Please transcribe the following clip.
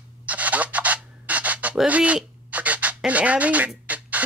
Libby and Abby.